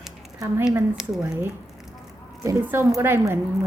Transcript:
ทำให้มันสวย จะเป็นส้มก็ได้เหมือน